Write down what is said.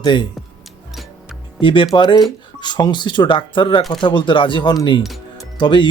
এ ব্যাপারে সংশ্লিষ্ট ডাক্তাররা কথা বলতে রাজি হননি। তবে।